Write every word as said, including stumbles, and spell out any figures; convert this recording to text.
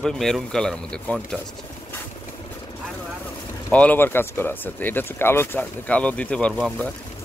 Maroon কালারের মধ্যে contrast, all over কাজ করা আছে। তো এটা হচ্ছে কালো, কালো দিতে পারবো আমরা।